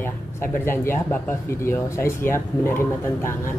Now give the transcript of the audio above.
Ya, saya berjanji ya Bapak video, saya siap menerima tantangan.